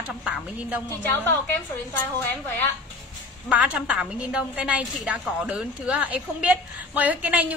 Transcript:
380.000 đồng. Chị cháu bảo kem số điện thoại hộ em vậy ạ. 380.000 đồng. Cái này chị đã có đơn chưa? Em không biết. Mọi người, cái này.